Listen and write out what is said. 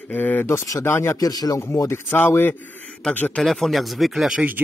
Do sprzedania. Pierwszy ląk młodych cały. Także telefon jak zwykle 60.